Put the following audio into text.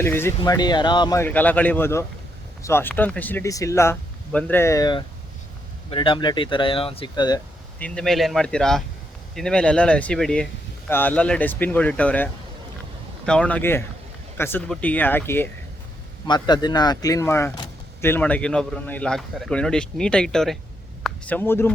ಇಲ್ಲಿ ವಿಸಿಟ್ ಮಾಡಿ ಆರಾಮಾಗಿ ಕಾಲ ಕಳೀಬೋದು. ಸೊ ಅಷ್ಟೊಂದು ಫೆಸಿಲಿಟೀಸ್ ಇಲ್ಲ. ಬಂದರೆ ಬ್ರೆಡ್ ಆಮ್ಲೆಟ್ ಈ ಥರ ಏನೋ ಒಂದು ಸಿಗ್ತದೆ. ತಿಂದ ಮೇಲೆ ಏನು ಮಾಡ್ತೀರಾ? ತಿಂದ ಮೇಲೆ ಎಲ್ಲೆಲ್ಲ ಎಸಿಬೇಡಿ. ಅಲ್ಲಲ್ಲೇ ಡಸ್ಟ್ಬಿನ್ಗಳು ಇಟ್ಟವ್ರೆ. ತೊಗೊಂಡೋಗಿ ಕಸದ ಬುಟ್ಟಿಗೆ ಹಾಕಿ, ಮತ್ತು ಅದನ್ನು ಕ್ಲೀನ್ ಮಾಡೋಕೆ ಇನ್ನೊಬ್ರನ್ನ ಇಲ್ಲಿ ಹಾಕ್ತಾರೆ. ನೋಡಿ, ಎಷ್ಟು ನೀಟಾಗಿ ಇಟ್ಟವ್ರೆ ಸಮುದ್ರ.